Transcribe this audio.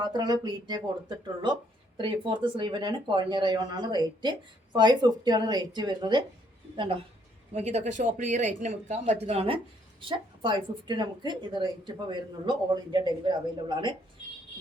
മാത്രമുള്ള പ്ലീറ്റേ കൊടുത്തിട്ടുള്ളൂ. 3/4 സ്ലീവിനാണ്. കുഴഞ്ഞ റയോണാണ്. റേറ്റ് 550 ആണ് റേറ്റ് വരുന്നത്. കണ്ടോ, നമുക്കിതൊക്കെ ഷോപ്പിൽ ഈ റേറ്റിന് വിൽക്കാൻ പറ്റുന്നതാണ്. പക്ഷെ 550 നമുക്ക് ഇത് റേറ്റ് ഇപ്പോൾ വരുന്നുള്ളൂ. All India delivery available ആണ്.